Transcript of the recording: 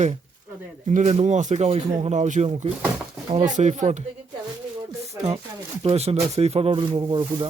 ഇന്ന് 2-3 മാസത്തേക്ക് ആ വഴിക്ക് നോക്കേണ്ട ആവശ്യം നമുക്ക്. അവിടെ സേഫായിട്ട് പ്രവേശനമില്ല, സേഫായിട്ട് അവിടെ ഇരുന്നോളും, കുഴപ്പമില്ല.